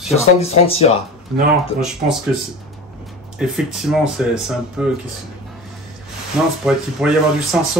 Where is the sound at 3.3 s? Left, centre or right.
Centre.